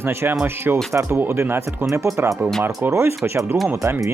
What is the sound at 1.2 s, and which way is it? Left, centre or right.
Speech, right.